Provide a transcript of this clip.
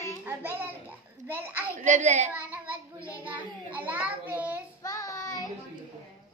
और bell icon दबाना मत भूलिएगा। अल्लाह हाफिज़, बाय।